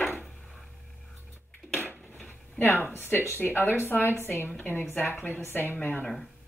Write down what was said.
Now stitch the other side seam in exactly the same manner.